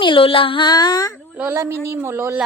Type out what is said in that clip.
Mi Lola ha? Lola minimo Lola.